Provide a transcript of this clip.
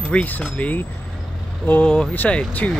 Recently, or you say 2